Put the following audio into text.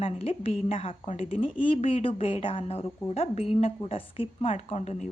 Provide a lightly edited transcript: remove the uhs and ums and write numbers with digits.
ನಾನಿಲ್ಲಿ ಬೀಡನ್ನ ಹಾಕ್ಕೊಂಡಿದ್ದೀನಿ. ಈ ಬೀಡು ಬೇಡ ಅನ್ನೋರು ಕೂಡ ಬೀಡನ್ನ ಕೂಡ ಸ್ಕಿಪ್ ಮಾಡಿಕೊಂಡು ನೀವು.